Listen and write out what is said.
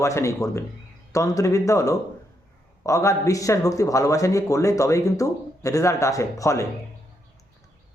নিয়ে করবেন। তন্ত্রবিদ্যা হলো অগাধ বিশ্বাস, ভক্তি, ভালোবাসা নিয়ে করলে তবেই কিন্তু রেজাল্ট আসে, ফলে।